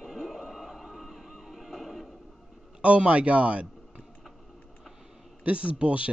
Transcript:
Oh my god. This is bullshit.